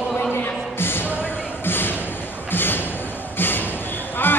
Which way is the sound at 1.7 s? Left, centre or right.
Left.